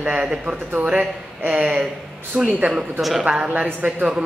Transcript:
Del portatore sull'interlocutore che parla rispetto al